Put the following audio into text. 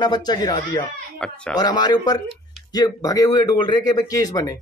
बच्चा गिरा दिया। अच्छा। और हमारे ऊपर ये भगे हुए डोल रहे कि भाई केस बने।